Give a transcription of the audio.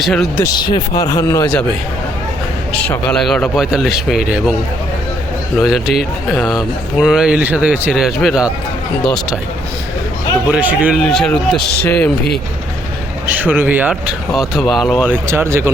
ইলিশার উদ্দেশ্যে ফারহান 9 যাবে সকাল 11টা 45 মিনিটে এবং নৌযানটি পুনরায় ইলিশা থেকে ছেড়ে আসবে রাত 10টায়। দুপুরে শিডিউল ইলিশার উদ্দেশ্যে এমভি সুরভি 8 অথবা আলোয়ালি 4 যে কোনো।